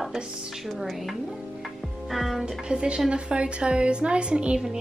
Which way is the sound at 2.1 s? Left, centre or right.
Centre.